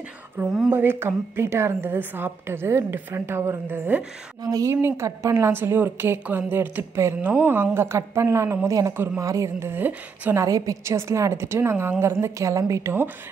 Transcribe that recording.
ரொம்பவே கம்ப்ளீட்டாக இருந்தது. சாப்பிட்டது டிஃப்ரெண்ட்டாகவும் இருந்தது. நாங்கள் ஈவினிங் கட் பண்ணலான்னு சொல்லி ஒரு கேக் வந்து எடுத்துகிட்டு போயிருந்தோம். அங்கே கட் பண்ணலான்னும் போது எனக்கு ஒரு மாதிரி இருந்தது. ஸோ நிறைய பிக்சர்ஸ்லாம் எடுத்துகிட்டு நாங்கள் அங்கேருந்து கிளம்பிட்டோம்.